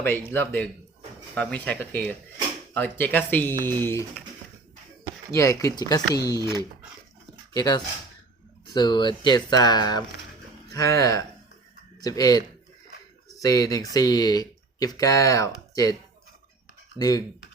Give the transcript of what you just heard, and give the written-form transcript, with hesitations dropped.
ไปอีกรอบหนึ่งความไม่ใช่ก็คือเอา7กับ4เนี่ยคือ7กับ4เจ็ดกับ0 7 3 5 11 4 1 4 29 7 1